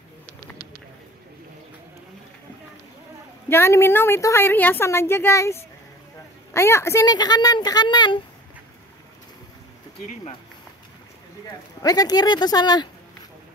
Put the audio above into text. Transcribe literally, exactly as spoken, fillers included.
Jangan diminum, itu air hiasan aja guys. Ayo sini ke kanan, ke kanan. Ke kiri mah. Oh, ke kiri itu salah.